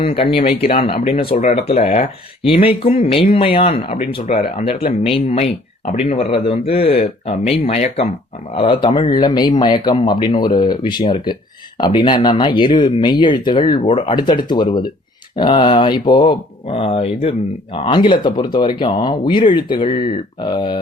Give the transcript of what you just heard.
கண்ணிமைக்கிறான் அப்படின்னு சொல்ற இடத்துல இமைக்கும் மெய்ம்மையான் அப்படின்னு சொல்றாரு. அந்த இடத்துல மெய்ம்மை அப்படின்னு வர்றது வந்து மெய்மயக்கம். அதாவது தமிழ்ல மெய்மயக்கம் அப்படின்னு ஒரு விஷயம் இருக்கு. அப்படின்னா என்னன்னா மெய்யெழுத்துகள் அடுத்தடுத்து வருவது. இப்போ இது ஆங்கிலத்தை பொறுத்த வரைக்கும் உயிரெழுத்துகள்.